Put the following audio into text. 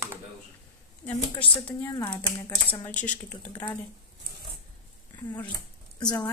А мне кажется, это не она, это, мне кажется, мальчишки тут играли. Может, залазили.